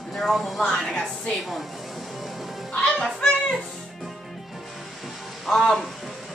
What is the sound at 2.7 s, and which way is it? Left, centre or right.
Music, left.